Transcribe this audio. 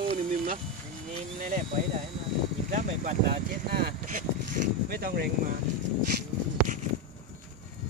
นิ่มๆนะ นิ่มๆนี่แหละไปได้มายิงถ้าไม่ปัดตาเช็ดหน้า ไม่ต้องแรงมา